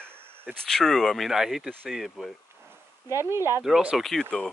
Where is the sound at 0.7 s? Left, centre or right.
Centre.